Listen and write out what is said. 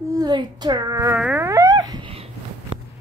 Later.